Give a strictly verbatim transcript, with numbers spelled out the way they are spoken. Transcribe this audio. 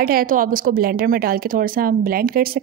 है तो आप उसको ब्लेंडर में डाल के थोड़ा सा ब्लेंड कर सकते।